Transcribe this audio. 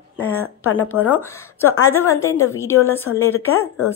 பண்ண போகிறோம். ஸோ அது வந்து இந்த வீடியோவில் சொல்லியிருக்கேன். ஸோ